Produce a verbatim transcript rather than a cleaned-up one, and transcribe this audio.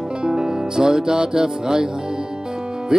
Soldat der Freiheit.